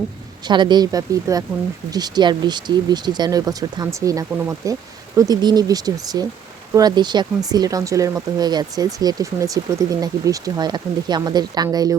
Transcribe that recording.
সারা দেশব্যাপী তো এখন বৃষ্টি আর বৃষ্টি, বৃষ্টি যেন এবছর থামছেই না কোনো মতে। প্রতিদিনই বৃষ্টি হচ্ছে। পুরো দেশে এখন সিলেট অঞ্চলের মতো হয়ে গেছে। সিলেটে শুনেছি প্রতিদিন নাকি বৃষ্টি হয়, এখন দেখি আমাদের টাঙ্গাইলেও।